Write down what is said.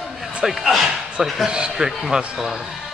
It's like a strict muscle.